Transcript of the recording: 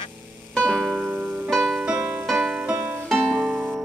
(no speech)